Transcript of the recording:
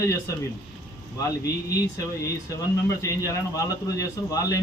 చేస్తారు వీళ్ళు. వాళ్ళు ఈ 7 మెంబర్స్ ఏం చేయాలని వాళ్ళ త్రూ చేస్తారు. వాళ్ళు ఏం.